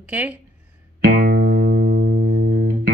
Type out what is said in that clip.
Okay.